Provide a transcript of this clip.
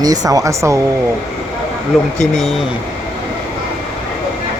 นี่เสาอโศก ลุมพินี